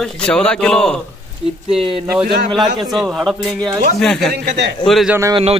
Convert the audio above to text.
14 kilo. इतने 9 जन मिला के सब हड़प लेंगे आज। पूरे जने में 9।